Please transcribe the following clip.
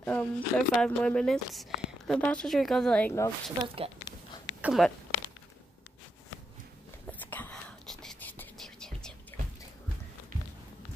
For 5 more minutes. I'm about to drink all the eggnog, so let's go. Come on. Let's go.